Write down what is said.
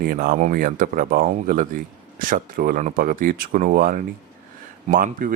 నీ నామము ఎంత ప్రభావము గలది! శత్రువులను పగ తీర్చుకుని వారిని మాన్పి.